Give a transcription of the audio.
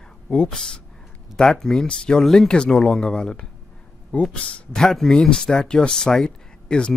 Oops, that means your link is no longer valid. Oops, that means that your site is